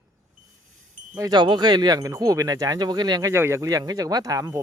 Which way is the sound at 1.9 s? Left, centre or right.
Right.